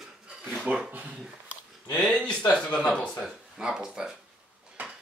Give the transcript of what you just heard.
Прибор. Не ставь туда, на пол ставь. На пол ставь.